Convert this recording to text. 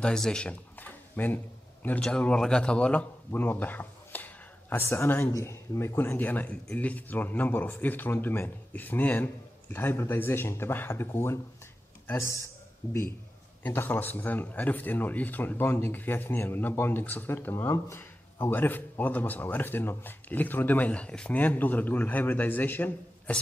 Hybridization. من نرجع للورقات هذولا ونوضحها. هسا أنا عندي لما يكون عندي أنا ال electron number of electron domain 2، ال hybridization تبعها بيكون sp. انت خلاص مثلا عرفت انه ال electron ال bonding فيها 2 وال non bonding 0، تمام؟ أو عرفت بغض البصر، أو عرفت انه ال electron domain له 2، دغري بتقول ال hybridization.